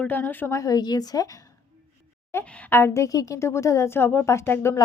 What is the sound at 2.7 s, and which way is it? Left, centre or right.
Speech, left.